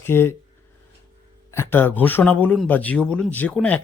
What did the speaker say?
একটা ঘোষণা বলুন বা জিও বলুন, যে কোনো।